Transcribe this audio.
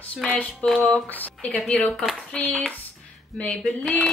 Smashbox. Ik heb hier ook Catrice, Maybelline.